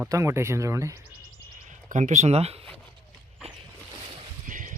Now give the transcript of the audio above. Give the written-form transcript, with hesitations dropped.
మొత్తం కొట్టేసింది చూడండి, కనిపిస్తుందా?